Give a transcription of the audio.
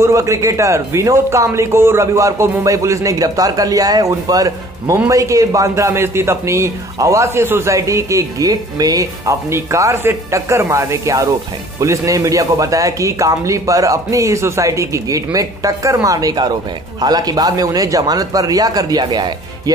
पूर्व क्रिकेटर विनोद कांबली को रविवार को मुंबई पुलिस ने गिरफ्तार कर लिया है। उन पर मुंबई के बांद्रा में स्थित अपनी आवासीय सोसाइटी के गेट में अपनी कार से टक्कर मारने के आरोप हैं। पुलिस ने मीडिया को बताया कि कांबली पर अपनी ही सोसाइटी के गेट में टक्कर मारने का आरोप है। हालांकि बाद में उन्हें जमानत पर रिहा कर दिया गया है।